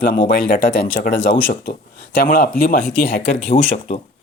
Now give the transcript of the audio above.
आपला mobile data त्यांच्याकडे जाऊ शकतो, त्यामुळे आपली माहिती हॅकर घेऊ शकतो.